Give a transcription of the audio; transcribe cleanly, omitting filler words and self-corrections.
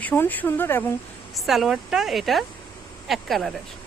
ভীষণ সুন্দর এবং সালোয়ারটা এটা এক কালারের।